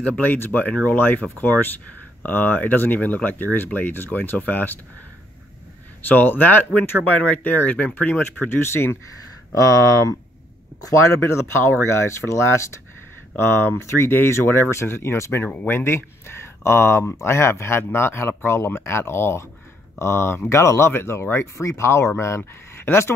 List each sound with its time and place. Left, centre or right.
0.2 s speech: left
6.0 s speech: left
8.5 s speech: left
9.5 s speech: left
11.0 s speech: left
15.4 s speech: left
15.8 s speech: left